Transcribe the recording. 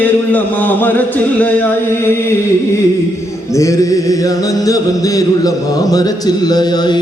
നേരുള്ള മാമരച്ചില്ലയായി, നേരെ അണഞ്ഞവൻ നേരുള്ള മാമരച്ചില്ലയായി.